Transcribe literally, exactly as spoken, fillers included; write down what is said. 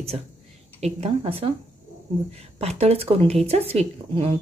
एकदम असं पातळच करून घ्यायचं स्वीट.